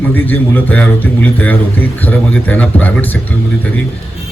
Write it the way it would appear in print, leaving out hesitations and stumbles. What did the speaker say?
मध्ये जे मुलं तयार होते, मुली तयार होते, खरं म्हणजे त्यांना प्रायव्हेट सेक्टरमध्ये तरी.